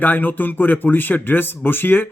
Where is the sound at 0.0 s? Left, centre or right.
Left.